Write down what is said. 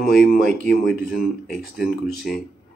Moi maiki moi duijon accident kurise.